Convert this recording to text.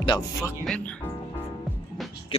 The fuck, man?